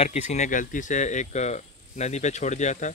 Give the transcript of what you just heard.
किसी ने गलती से एक नदी पे छोड़ दिया था।